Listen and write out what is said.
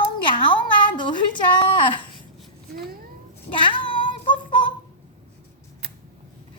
야옹아, 놀자. 야옹, 뽀뽀.